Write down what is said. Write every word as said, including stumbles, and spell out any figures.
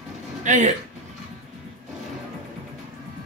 Dang it!